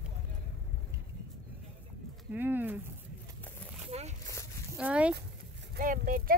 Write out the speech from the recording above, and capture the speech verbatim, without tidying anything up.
Ừ. Ơi.